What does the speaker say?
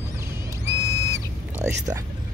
Ahí está.